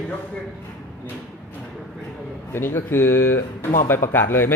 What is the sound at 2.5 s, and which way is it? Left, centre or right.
Speech, left.